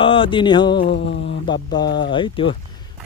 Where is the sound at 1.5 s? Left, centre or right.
Centre.